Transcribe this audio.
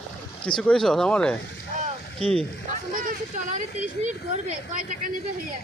কিছু কইছ আমারে? কি? মাসুম ভাই কইছে ট্রলারে 30 মিনিট ঘুরবে, কয় টাকা নেবে হইয়া?